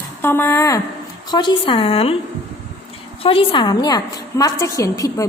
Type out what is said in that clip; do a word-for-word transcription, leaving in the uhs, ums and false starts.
ต่อมาข้อที่ สาม ข้อที่ สาม เนี่ย มักจะเขียนผิด